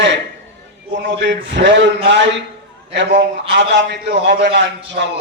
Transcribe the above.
কোনোদিন ফেল নাই এবং আগামীতে হবে না ইনশাল্লাহ।